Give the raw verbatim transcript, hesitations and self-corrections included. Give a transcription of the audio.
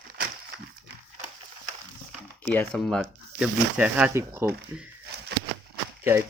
เกียร์สมัครจะมีแชร์ค่าสิบหก ใจ